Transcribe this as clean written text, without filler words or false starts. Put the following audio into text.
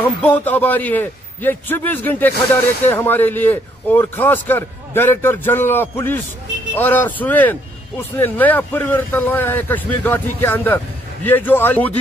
हम बहुत आभारी है, ये 24 घंटे खड़ा रहते हैं हमारे लिए। और खासकर director general of police RR Swain, उसने नया परिवर्तन लाया है कश्मीर घाटी के अंदर। ये जो मोदी।